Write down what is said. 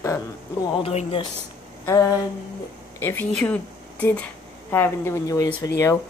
While doing this. And if you did happen to enjoy this video,